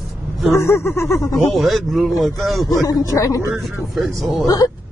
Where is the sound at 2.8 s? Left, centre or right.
Left.